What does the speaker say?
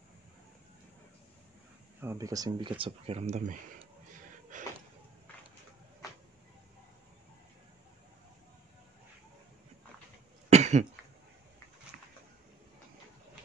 Grabe kasing bigat sa pakiramdam eh.